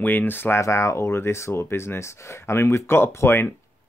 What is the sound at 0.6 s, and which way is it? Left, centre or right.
Speech, left.